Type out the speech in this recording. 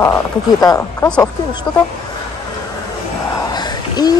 Какие-то кроссовки или что-то. И